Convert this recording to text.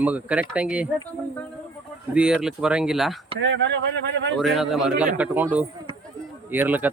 ನಮಗೆ ಕರೆಕ್ಟಾಗಿ ಇದು ಏರ್ಲಿಕ್ಕೆ ಬರಂಗಿಲ್ಲ. ಅವ್ರೇನಾದ್ರ ಮರಗಾಲ ಕಟ್ಕೊಂಡು ಏರ್ಲಿಕ್ಕೆ.